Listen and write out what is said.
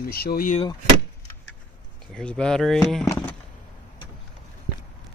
Let me show you. So here's the battery.